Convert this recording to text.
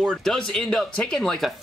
Does end up taking like a